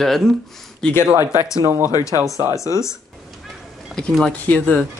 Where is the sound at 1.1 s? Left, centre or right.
Right.